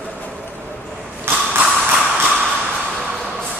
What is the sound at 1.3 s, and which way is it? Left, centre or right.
Mechanisms, right.